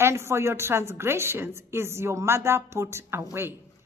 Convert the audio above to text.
and for your transgressions is your mother put away.